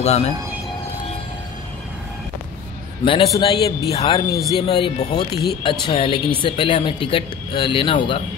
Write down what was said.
होगा हमें। मैंने सुना है ये बिहार म्यूज़ियम है और ये बहुत ही अच्छा है, लेकिन इससे पहले हमें टिकट लेना होगा।